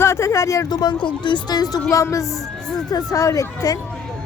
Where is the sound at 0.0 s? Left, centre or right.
Left.